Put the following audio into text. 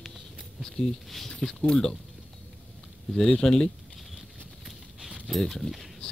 Husky is cool dog. He's very friendly. Very friendly.